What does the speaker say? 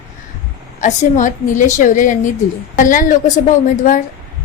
असे मत निलेश येवले यांनी दिले. कल्याण लोकसभा उमेदवार.